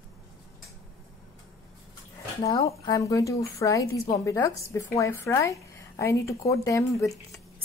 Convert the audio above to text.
Now I'm going to fry these Bombay ducks. Before I fry, I need to coat them with